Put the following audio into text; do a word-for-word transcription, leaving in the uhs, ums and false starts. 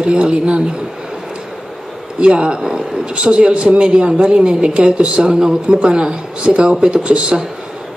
Materiaalinani. Ja sosiaalisen median välineiden käytössä olen ollut mukana sekä opetuksessa.